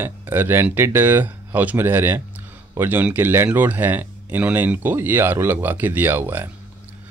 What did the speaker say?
Rented house में रह रहे हैं और जो इनके लैंडलॉर्ड हैं इन्होंने इनको ये आरओ लगवा के दिया हुआ है।